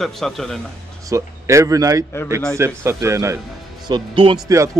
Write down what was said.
Except Saturday night. So every night, except Saturday night. So don't stay at home.